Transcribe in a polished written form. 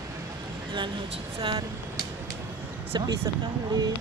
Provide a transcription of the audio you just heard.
Jalan Hochitsar sepi sekali.